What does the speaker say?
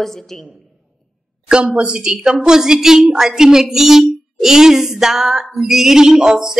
Compositing. Compositing ultimately is the layering of